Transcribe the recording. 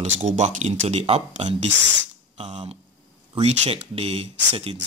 Let's go back into the app and this recheck the settings.